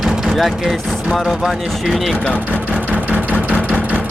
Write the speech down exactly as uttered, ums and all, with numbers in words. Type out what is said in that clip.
Jakieś smarowanie silnika.